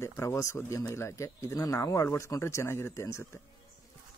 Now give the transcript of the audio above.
ಪ್ರವಾಸೋದ್ಯಮ ಇಲಾಖೆ. ಇದನ್ನ ನಾವು ಅಳವಡಿಸ್ಕೊಂಡ್ರೆ ಚೆನ್ನಾಗಿರುತ್ತೆ ಅನ್ಸುತ್ತೆ.